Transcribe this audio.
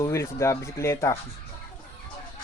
Wheels da bisikleta.